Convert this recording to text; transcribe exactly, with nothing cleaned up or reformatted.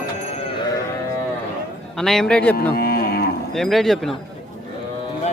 అన్న, ఏం రేట్ చెప్పినావు? ఏం రేట్ చెప్పినావు?